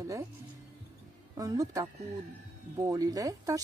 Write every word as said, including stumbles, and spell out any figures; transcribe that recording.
În lupta cu bolile, dar